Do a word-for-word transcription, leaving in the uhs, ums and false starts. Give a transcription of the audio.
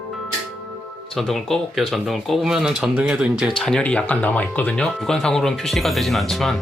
전등을 꺼볼게요. 전등을 꺼보면은 전등에도 이제 잔열이 약간 남아 있거든요. 육안상으로는 표시가 되진 않지만.